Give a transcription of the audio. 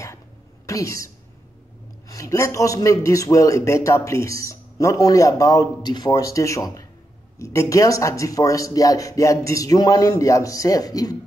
Please, let us make this world a better place. Not only about deforestation. The girls are deforested, they are dishumaning themselves. If